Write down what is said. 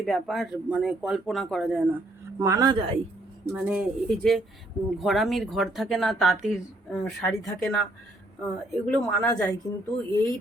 ব্যাপার মানে কল্পনা করা যায় না, মানা যায়। মানে এই যে ঘরামির ঘর থাকে না, তাঁতির শাড়ি থাকে না, এগুলো মানা যায়, কিন্তু এই।